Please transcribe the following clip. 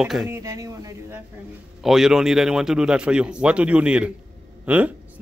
I don't need anyone to do that for me. Oh, you don't need anyone to do that for you. What would you need? Huh?